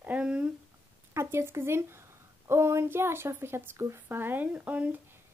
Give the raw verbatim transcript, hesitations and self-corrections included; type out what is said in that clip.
Ähm, habt ihr jetzt gesehen. Und ja, ich hoffe, euch hat es gefallen. Und